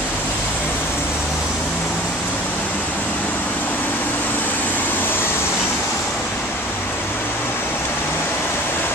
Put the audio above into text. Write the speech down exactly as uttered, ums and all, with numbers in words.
(no speech)